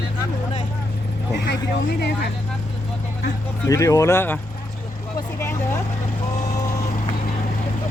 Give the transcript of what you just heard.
หนูหน่อย ถ่ายวิดีโอให้เลยค่ะ วิดีโอแล้วอ่ะ กดสีแดงเด้อ